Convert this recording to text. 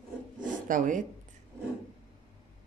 استوت.